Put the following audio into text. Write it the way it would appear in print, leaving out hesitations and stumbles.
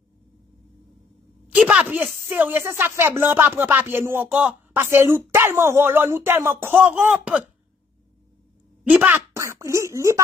Ki papye serye, se sa k fè blan pa pran papye nou ankò. Paske nou tèlman vòlò, nou tèlman kowonp. Li pa.